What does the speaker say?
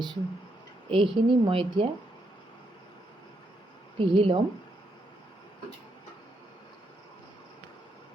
এইখিনি মই এতিয়া পিহি ল'ম।